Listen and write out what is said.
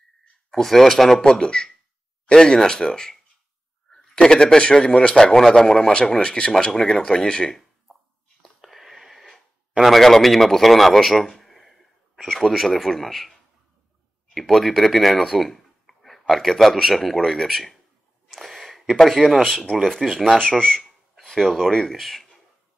Που Θεός ήταν ο Πόντος. Έλληνας Θεός. Και έχετε πέσει όλοι μωρέ στα γόνατα, μωρέ, μας έχουν σκίσει, μας έχουν γενοκτονήσει. Ένα μεγάλο μήνυμα που θέλω να δώσω στους πόντιους αδερφούς μας. Οι πόντιοι πρέπει να ενωθούν. Αρκετά τους έχουν κοροϊδέψει. Υπάρχει ένας βουλευτής Νάσος Θεοδωρίδης.